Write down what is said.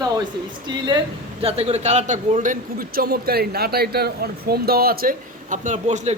দেওয়া হয়েছে স্টিলের, যাতে করে কালারটা গোল্ডেন, খুবই চমৎকার। এই নাটা এটার ফোম দেওয়া আছে, আপনারা বসলে।